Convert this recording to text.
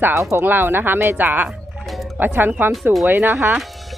สาวของเรานะคะ แม่จ๋า ประชันความสวยนะคะ